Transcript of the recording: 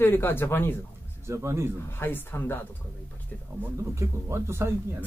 よりかは Japanese の方ですよ。 Japanese の。ハイスタンダードとかがいっぱい来てた。あ、まあ、でも結構割と最近やね。